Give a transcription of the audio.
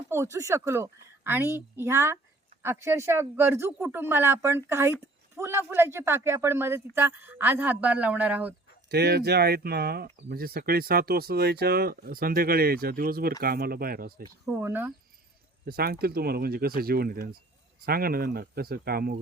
पोहोचू शकलो आणि ह्या अक्षरशः गरजू कुटुंबाला आपण काही फुलाची पाकळी आपण मदतीचा आज हातभार लावणार आहोत. ते जे आहेत ना, म्हणजे सकाळी 7 वाजता जायच्या, संध्याकाळी यायच्या, दिवसभर कामाला बाहेर असायच्या. हो ना. ते सांगतील तुम्हाला म्हणजे कसं जीवन आहे त्यांचं. सांगा ना त्यांना कसं काम.